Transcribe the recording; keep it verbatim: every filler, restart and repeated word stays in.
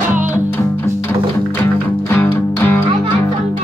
I got some.